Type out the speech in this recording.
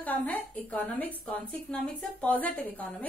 काम है इकोनॉमिक्स। कौन सी इकोनॉमिक्स है? Positive economics.